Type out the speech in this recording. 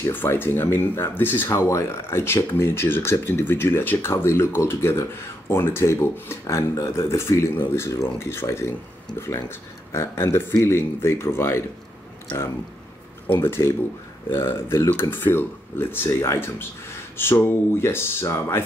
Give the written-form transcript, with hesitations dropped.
Fighting. I mean, this is how I check miniatures, except individually. I check how they look all together on the table, and the feeling, no, this is wrong, he's fighting the flanks, and the feeling they provide on the table, the look and feel, let's say, items. So yes, I